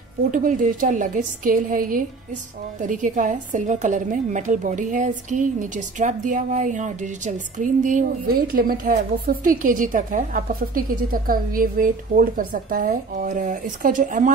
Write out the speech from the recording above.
Portable digital luggage scale है ये, इस तरीके का है, सिल्वर कलर में, मेटल बॉडी है इसकी, नीचे स्ट्रैप दिया हुआ है, यहाँ डिजिटल स्क्रीन दी हुई। वेट लिमिट है वो 50 kg तक है, आपका 50 kg तक का ये वेट होल्ड कर सकता है। और इसका जो